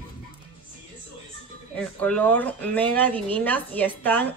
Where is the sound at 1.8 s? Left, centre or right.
Centre.